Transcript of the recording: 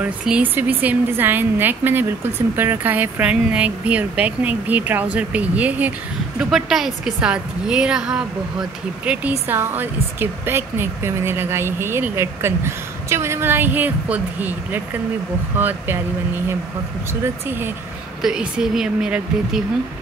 और स्लीव्स पे भी सेम डिज़ाइन। नेक मैंने बिल्कुल सिंपल रखा है, फ्रंट नेक भी और बैक नेक भी। ट्राउज़र पे ये है, दुपट्टा इसके साथ ये रहा, बहुत ही प्रिटी सा। और इसके बैक नेक पे मैंने लगाई है ये लटकन जो मैंने बनाई है खुद ही। लटकन भी बहुत प्यारी बनी है, बहुत खूबसूरत सी है। तो इसे भी अब मैं रख देती हूँ।